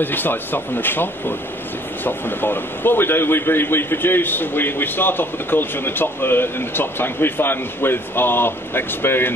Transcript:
Does it start from the top or does it start from the bottom? What we do, we start off with the culture in the top tank. We found with our experience.